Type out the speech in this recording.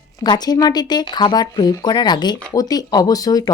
গাছের মাটিতে খাবার প্রয়োগ করার আগে অতি অবশ্যই।